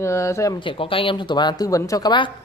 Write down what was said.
Cho em sẽ có các anh em trong tổ bán tư vấn cho các bác.